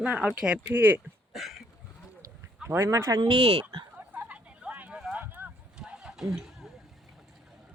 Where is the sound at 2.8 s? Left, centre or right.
Right.